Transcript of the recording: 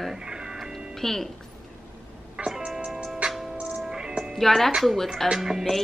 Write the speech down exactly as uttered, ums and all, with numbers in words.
Pinks. Y'all, that food was amazing.